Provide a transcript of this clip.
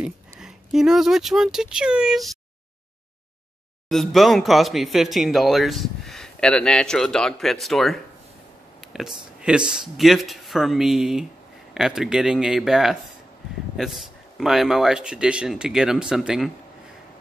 He knows which one to choose. This bone cost me $15 at a natural dog pet store. It's his gift for me after getting a bath. It's my and my wife's tradition to get him something.